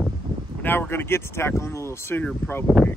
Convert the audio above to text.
But now we're going to get to tackle them a little sooner, probably.